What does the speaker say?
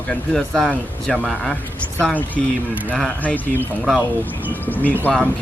กันเพื่อสร้างญะมาอะห์สร้างทีมนะฮะให้ทีมของเรา มีความ